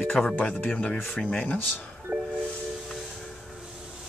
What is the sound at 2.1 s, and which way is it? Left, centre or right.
Music, right.